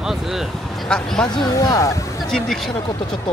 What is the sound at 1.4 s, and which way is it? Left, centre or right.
Speech, left.